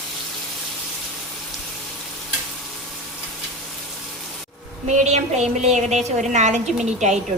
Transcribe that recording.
Medium ഫ്ലെയിമിൽ ഏകദേശം ഒരു 4-5 മിനിറ്റ് ആയിട്ടുണ്ട്.